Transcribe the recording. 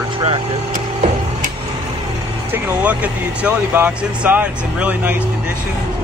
Retracted. Taking a look at the utility box inside, it's in really nice condition.